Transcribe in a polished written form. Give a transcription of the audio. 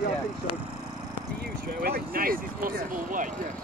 Yeah, I think so. To you straight away, the nicest possible way. Yeah.